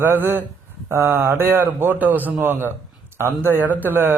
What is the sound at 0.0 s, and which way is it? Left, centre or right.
A man's voice, right.